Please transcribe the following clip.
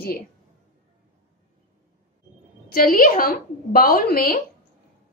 चलिए हम बाउल में।